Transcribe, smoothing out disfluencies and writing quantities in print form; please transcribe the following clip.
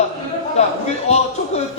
자, 무게, choke.